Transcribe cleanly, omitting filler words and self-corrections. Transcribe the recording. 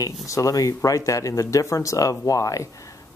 So let me write that in the difference of y.